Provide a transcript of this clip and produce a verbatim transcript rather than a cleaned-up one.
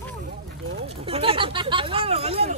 A little, a little.